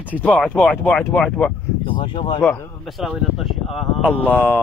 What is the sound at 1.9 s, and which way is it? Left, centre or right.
Speech, left.